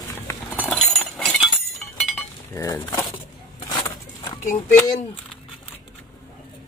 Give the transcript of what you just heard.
Ayan. Kingpin.